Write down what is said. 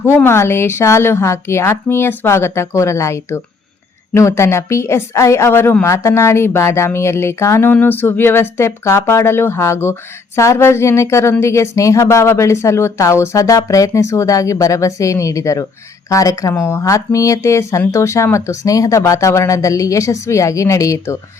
ಹೂಮಾಲೆ, ಶಾಲು ಹಾಕಿ ಆತ್ಮೀಯ ಸ್ವಾಗತ ಕೋರಲಾಯಿತು. ನೂತನ ಪಿಎಸ್ಐ ಅವರು ಮಾತನಾಡಿ, ಬಾದಾಮಿಯಲ್ಲಿ ಕಾನೂನು ಸುವ್ಯವಸ್ಥೆ ಕಾಪಾಡಲು ಹಾಗೂ ಸಾರ್ವಜನಿಕರೊಂದಿಗೆ ಸ್ನೇಹಭಾವ ಬೆಳೆಸಲು ತಾವು ಸದಾ ಪ್ರಯತ್ನಿಸುವುದಾಗಿ ಭರವಸೆ ನೀಡಿದರು. ಕಾರ್ಯಕ್ರಮವು ಆತ್ಮೀಯತೆ, ಸಂತೋಷ ಮತ್ತು ಸ್ನೇಹದ ವಾತಾವರಣದಲ್ಲಿ ಯಶಸ್ವಿಯಾಗಿ ನಡೆಯಿತು.